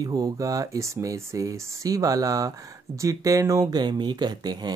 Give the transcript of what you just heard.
होगा इसमें से सी वाला, जिटेनोगैमी कहते हैं।